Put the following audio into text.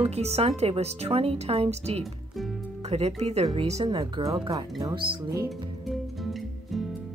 Guisante was 20 times deep. Could it be the reason the girl got no sleep?